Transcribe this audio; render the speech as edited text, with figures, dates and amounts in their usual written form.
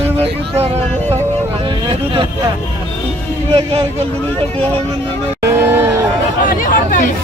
میں کتھے رہنا؟ میں گھر کلے نہیں چھڈیا مینوں۔